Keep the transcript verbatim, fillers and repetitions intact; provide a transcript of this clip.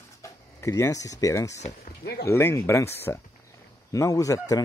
Criança Esperança, lembrança, não usa trança.